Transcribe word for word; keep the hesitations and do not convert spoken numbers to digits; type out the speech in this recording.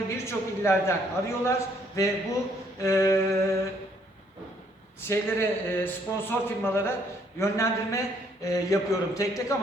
Birçok illerden arıyorlar ve bu e, şeylere, e, sponsor firmalara yönlendirme e, yapıyorum tek tek ama.